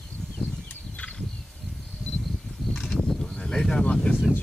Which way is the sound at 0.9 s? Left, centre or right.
Left.